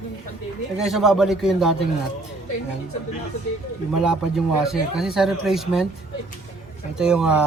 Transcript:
Okay guys, so babalik ko yung dating nut. Ayan. Yung malapad yung washer. Kasi sa replacement, ito yung